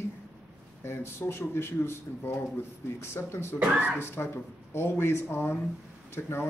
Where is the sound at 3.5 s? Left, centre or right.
Right.